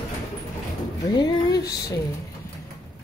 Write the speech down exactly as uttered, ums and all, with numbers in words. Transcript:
Where is she?